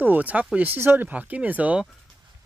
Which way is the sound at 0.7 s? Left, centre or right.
Right.